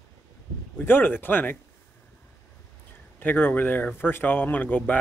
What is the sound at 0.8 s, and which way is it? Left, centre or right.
Speech, left.